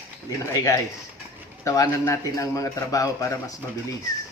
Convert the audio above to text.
Hindi na kayo guys. Tawanan natin ang mga trabaho para mas mabilis.